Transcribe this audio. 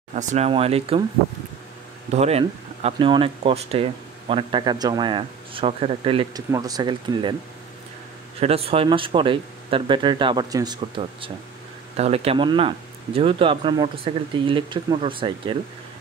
আসসালামু আলাইকুম। ধরেন আপনি অনেক কষ্টে অনেক টাকা জমায়া শখের একটা ইলেকট্রিক মোটরসাইকেল কিনলেন, সেটা 6 মাস পরেই তার ব্যাটারিটা আবার চেঞ্জ করতে হচ্ছে। তাহলে কেমন না? যেহেতু আপনার মোটরসাইকেলটি ইলেকট্রিক মোটরসাইকেল,